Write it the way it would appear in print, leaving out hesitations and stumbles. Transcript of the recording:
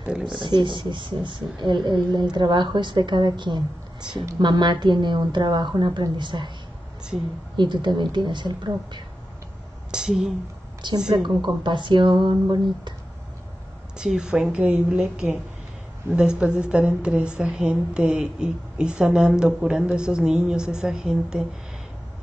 De liberación. Sí. El trabajo es de cada quien. Sí. Mamá tiene un trabajo, un aprendizaje. Sí. Y tú también tienes el propio. Sí. Siempre con compasión, bonito. Sí, fue increíble que después de estar entre esa gente y sanando, curando a esos niños, esa gente,